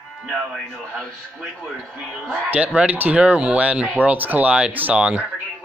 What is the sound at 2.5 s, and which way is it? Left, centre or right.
A man's voice, right.